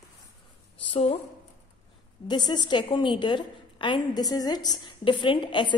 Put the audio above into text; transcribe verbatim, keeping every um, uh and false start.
So this is tachometer and this is its different accessories.